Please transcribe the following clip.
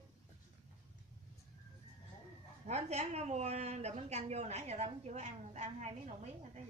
Hết sáng nó mua đợt bánh canh vô nãy giờ tao cũng chưa ăn, tao ăn hai miếng nồi miếng rồi tới.